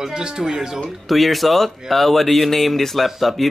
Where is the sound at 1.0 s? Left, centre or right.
Centre.